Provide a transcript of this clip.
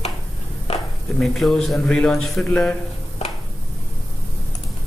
Let me close and relaunch Fiddler.